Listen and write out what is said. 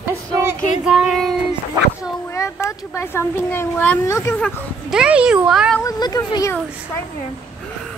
So okay guys, so we're about to buy something and I'm looking for. There you are! I was looking for you. Right here.